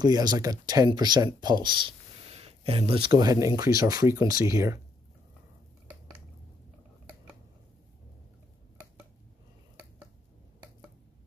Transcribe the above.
As like a 10% pulse. And let's go ahead and increase our frequency here.